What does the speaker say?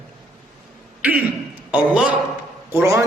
Allah Kur'an.